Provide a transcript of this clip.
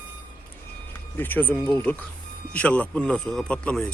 Bir çözüm bulduk. İnşallah bundan sonra patlamayacak.